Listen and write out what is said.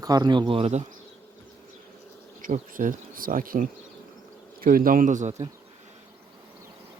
Karniyol bu arada. Çok güzel, sakin. Köyün damında zaten.